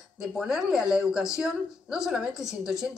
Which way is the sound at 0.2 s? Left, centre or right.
Centre.